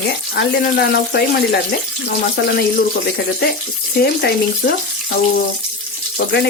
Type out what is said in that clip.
ಅಲ್ಲೇನಾರ ನಾವು ಫ್ರೈ ಮಾಡಿಲ್ಲ ಅಂದರೆ ನಾವು ಮಸಾಲಾನ ಇಲ್ಲಿ ಹುರ್ಕೋಬೇಕಾಗತ್ತೆ. ಸೇಮ್ ಟೈಮಿಂಗ್ಸು ನಾವು ಒಗ್ಗರಣೆ.